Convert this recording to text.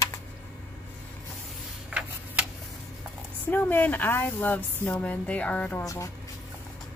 Snowmen. I love snowmen. They are adorable.